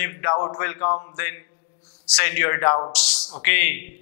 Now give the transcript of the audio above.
If doubt will come, then send your doubts. Okay.